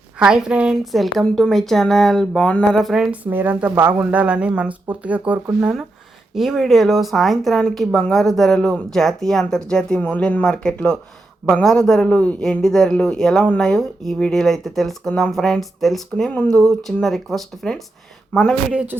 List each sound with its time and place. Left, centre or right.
0.3 s a woman's voice: centre
0.9 s speech: centre
2.9 s a woman's voice: centre
3.2 s speech: right
6.3 s speech: centre
10.0 s speech: left
12.0 s speech: left
12.4 s speech: centre
18.3 s speech: centre